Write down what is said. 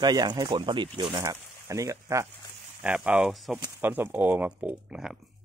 ก็ยังให้ผลผลิตอยู่นะครับ อันนี้ก็ แอบเอาต้นส้มโอมาปลูกนะครับ